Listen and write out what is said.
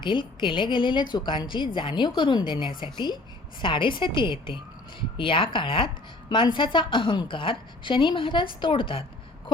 केले गेलेल्या चुकांची जाणीव करून देण्यासाठी साडेसाती येते. या काळात माणसाचा अहंकार शनी महाराज तोडतात.